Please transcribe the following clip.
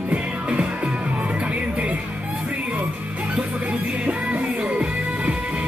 Caliente, frío, todo eso que tú tienes mío.